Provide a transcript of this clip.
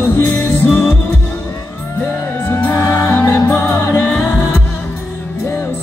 Sorriso preso na memória. Eu